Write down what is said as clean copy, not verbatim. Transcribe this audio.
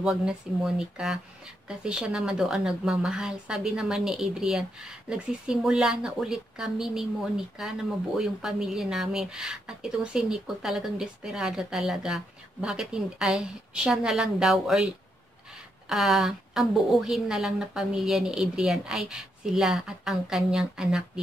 Wag na si Monica kasi siya naman daw ang nagmamahal. Sabi naman ni Adrian, nagsisimula na ulit kami ni Monica na mabuo yung pamilya namin. At itong si Nicole talagang desperada talaga. Bakit hindi, ay, siya na lang daw or ang buuhin na lang na pamilya ni Adrian ay sila at ang kanyang anak.